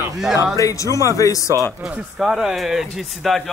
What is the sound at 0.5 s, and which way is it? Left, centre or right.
Speech, left.